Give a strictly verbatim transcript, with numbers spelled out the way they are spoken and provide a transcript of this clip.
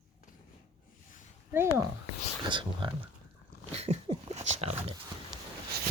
레오. 뭐하나. 참네.